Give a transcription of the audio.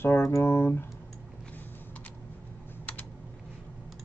Sargon.